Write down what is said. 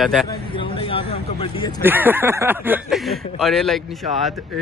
जाता है। ग्राउंड है यहाँ पे, हम कबड्डी अच्छा। और ये लाइक निशात।